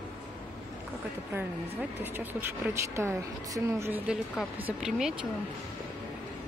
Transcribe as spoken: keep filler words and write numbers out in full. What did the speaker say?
Как это правильно назвать? То сейчас лучше прочитаю. Цену уже издалека заприметила.